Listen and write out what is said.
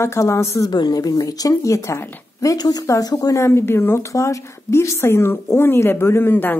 Kalansız bölünebilme için yeterli. Ve çocuklar çok önemli bir not var. Bir sayının 10 ile bölümünden